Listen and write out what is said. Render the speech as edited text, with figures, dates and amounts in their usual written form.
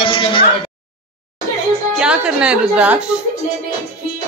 क्या करना है रुद्राक्ष?